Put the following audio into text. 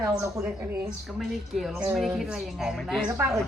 เราคุยกันเอง ก็ไม่ได้เกี่ยวเราก็ไม่ได้คิดอะไรยังไงนะ แล้วป้าเอ่ย